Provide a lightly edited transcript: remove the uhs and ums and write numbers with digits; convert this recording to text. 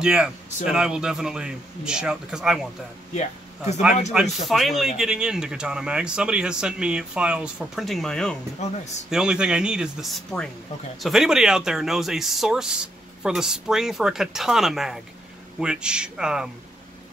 Yeah, so, and I will definitely shout because I want that. Yeah. I'm finally getting into Katana Mags. Somebody has sent me files for printing my own. Oh, nice. The only thing I need is the spring. Okay. So if anybody out there knows a source for the spring for a Katana mag, which